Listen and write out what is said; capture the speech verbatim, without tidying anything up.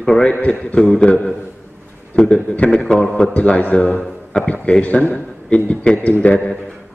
Correlated to the to the chemical fertilizer application, indicating that.